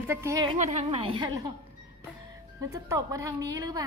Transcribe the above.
จะเค้งมาทางไหนอะลูก มันจะตกมาทางนี้หรือเปล่า